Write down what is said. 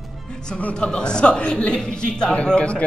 Sono venuto addosso l'epicità proprio.